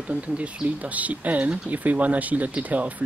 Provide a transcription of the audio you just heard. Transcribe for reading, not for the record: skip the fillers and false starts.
23.cn. If we wanna see the detail of